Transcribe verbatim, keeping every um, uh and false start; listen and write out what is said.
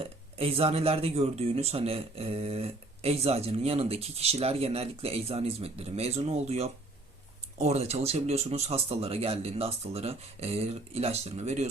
Eczanelerde gördüğünüz hani e, eczacının yanındaki kişiler genellikle eczane hizmetleri mezunu oluyor. Orada çalışabiliyorsunuz. Hastalara geldiğinde hastalara e, ilaçlarını veriyorsunuz.